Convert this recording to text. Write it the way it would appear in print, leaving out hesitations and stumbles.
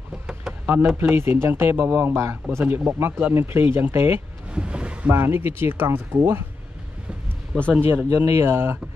អត់នៅភ្លីស្រៀនអញ្ចឹងទេបងបងបាទបើសិនជាបុកមកគឺអត់មានភ្លីអញ្ចឹងទេបាទនេះគឺជាកង់សកួរបើសិនជារថយន្តនេះ។